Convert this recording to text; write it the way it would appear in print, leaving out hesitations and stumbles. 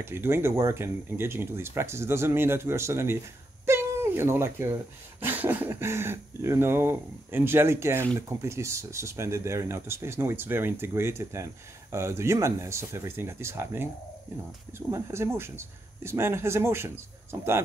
Doing the work and engaging into these practices doesn't mean that we are suddenly, ding, you know, like, you know, angelic and completely suspended there in outer space. No, it's very integrated, and the humanness of everything that is happening, you know, this woman has emotions, this man has emotions. Sometimes